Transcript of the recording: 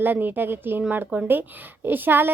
ನೀಟಾಗಿ ಕ್ಲೀನ್ ಮಾಡ್ಕೊಂಡು ಈ ಶಾಲೆ.